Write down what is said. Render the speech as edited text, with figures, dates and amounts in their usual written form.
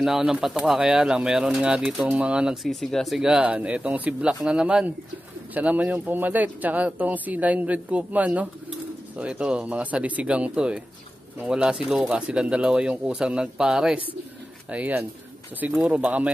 Na ng patoka, kaya lang meron nga dito mga nagsisiga-sigaan. Etong si Black na naman. Siya naman yung pumalit. Tsaka itong si Linebred Koopman, no. So ito, mga salisigang to eh. Nung wala si Lucas, silang dalawa yung kusang nagpares. Ayan. So siguro baka may